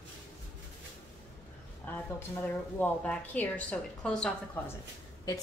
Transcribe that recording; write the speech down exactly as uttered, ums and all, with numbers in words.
I built another wall back here, so it closed off the closet. It's